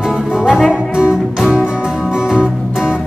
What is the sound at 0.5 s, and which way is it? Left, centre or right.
Music, centre.